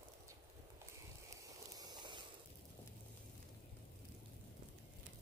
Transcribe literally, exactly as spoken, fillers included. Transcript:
(no speech)